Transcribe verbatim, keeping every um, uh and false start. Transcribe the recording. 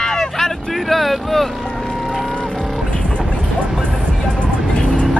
Trying to cheat us, look.